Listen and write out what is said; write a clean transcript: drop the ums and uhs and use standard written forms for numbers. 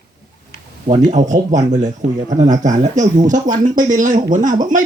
วันนี้เอาครบวันไปเลยคุยกับพัฒนาการแล้วเจ้าอยู่สักวันนึงไม่เป็นไรหัวหน้าบอกไม่